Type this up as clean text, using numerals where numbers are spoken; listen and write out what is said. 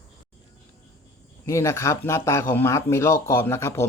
นี่นะครับหน้าตาของมาร์ชเมลโล่กรอบนะครับผม